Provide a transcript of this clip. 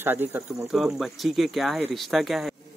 शादी करते बोल। तो अब बच्ची के क्या है, रिश्ता क्या है?